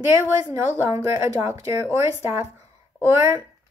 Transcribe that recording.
There was no longer a doctor or a staff or